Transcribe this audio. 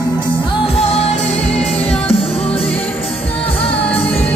हमारी अधूरी कहानी।